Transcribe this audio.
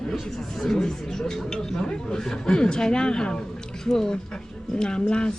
ใช้ได้ค่ะ คือน้ำราด